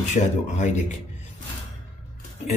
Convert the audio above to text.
شاهدوا هاي لك.